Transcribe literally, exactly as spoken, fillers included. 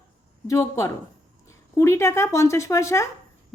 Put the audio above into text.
যোগ করো। কুড়ি টাকা পঞ্চাশ পয়সা।